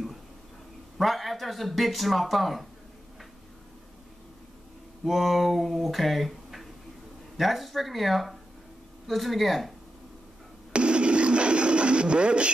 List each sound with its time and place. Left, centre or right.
0.9 s speech: centre
5.0 s speech: centre
10.7 s radio: right